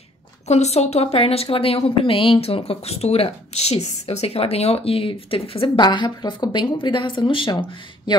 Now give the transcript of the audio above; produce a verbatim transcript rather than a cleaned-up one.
Quando soltou a perna, acho que ela ganhou comprimento, com a costura X. Eu sei que ela ganhou e teve que fazer barra, porque ela ficou bem comprida arrastando no chão. E, ó,